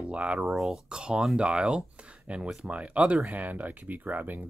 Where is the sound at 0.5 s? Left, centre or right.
Centre.